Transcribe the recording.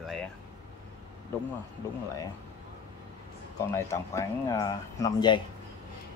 Lẹ, đúng rồi, đúng lẹ. Con này tầm khoảng 5 giây.